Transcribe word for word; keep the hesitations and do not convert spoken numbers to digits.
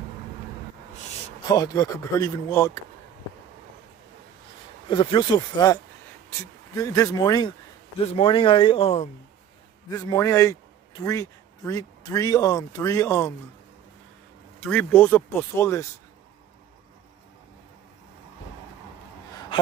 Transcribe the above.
Oh, dude, I could barely even walk. Because I feel so fat. This morning, this morning I, um, this morning I ate three, three, three, um, three, um, three bowls of pozoles.